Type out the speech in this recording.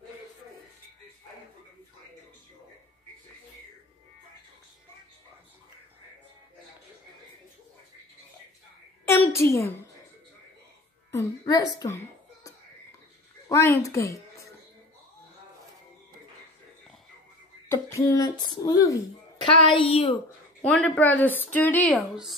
MGM and Restaurant, Lionsgate, The Peanuts Movie, Caillou, Warner Brothers Studios.